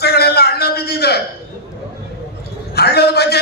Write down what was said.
ರಸ್ತೆಗಳೆಲ್ಲ ಹಳ್ಳ ಬಿದ್ದಿದೆ. ಹಳ್ಳದ ಬಗ್ಗೆ.